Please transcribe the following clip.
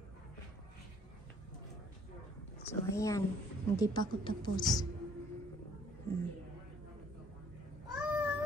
So, ayan. Hindi pa ako tapos.